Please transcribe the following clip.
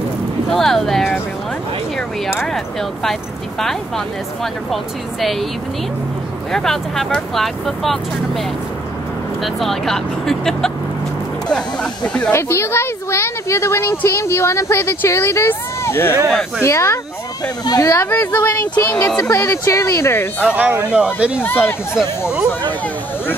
Hello there, everyone. Here we are at Field 555 on this wonderful Tuesday evening. We're about to have our flag football tournament. That's all I got for you. If you guys win, if you're the winning team, do you want to play the cheerleaders? Yeah. Yeah? Whoever's the winning team gets to play the cheerleaders. I don't know. They need to sign a consent form or something like that.